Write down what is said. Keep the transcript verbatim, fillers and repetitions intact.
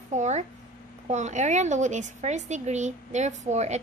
Therefore, kung ang area load is first degree, therefore,